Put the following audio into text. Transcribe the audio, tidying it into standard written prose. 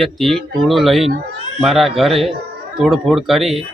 વ્યક્તિ ટોળું લઈને મારા ઘરે તોડફોડ કરી.